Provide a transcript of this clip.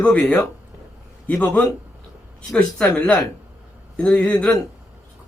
법이에요. 이 법은 12월 13일 날 유대인들은.